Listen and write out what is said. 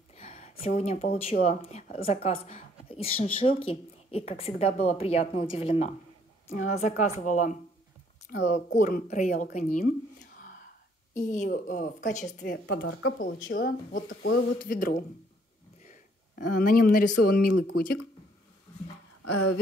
Сегодня получила заказ из шиншилки и, как всегда, была приятно удивлена. Заказывала корм Royal Canin и в качестве подарка получила вот такое вот ведро. На нем нарисован милый котик.